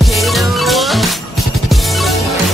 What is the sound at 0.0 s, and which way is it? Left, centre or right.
Music, centre.